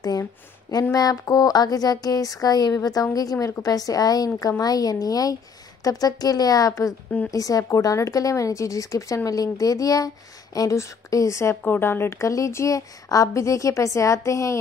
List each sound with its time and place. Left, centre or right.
0.9 s speech: left
10.8 s a woman's voice: left
11.6 s speech: left
12.2 s a woman's voice: left
12.7 s a woman's voice: left